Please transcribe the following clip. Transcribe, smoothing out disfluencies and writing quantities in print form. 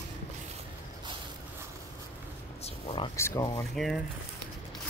Some rocks going here.